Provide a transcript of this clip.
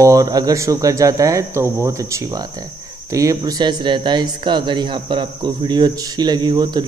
और अगर शो कर जाता है तो बहुत अच्छी बात है। तो ये प्रोसेस रहता है इसका। अगर यहाँ पर आपको वीडियो अच्छी लगी हो तो।